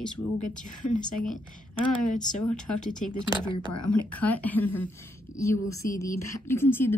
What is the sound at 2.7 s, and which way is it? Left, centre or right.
Speech, left.